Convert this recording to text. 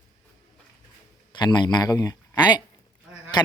คันใหม่มาก็วิ่งมาไอ้ คัน